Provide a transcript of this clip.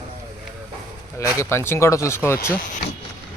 అలాగే పంచింగ్ కూడా చూసుకోవచ్చు.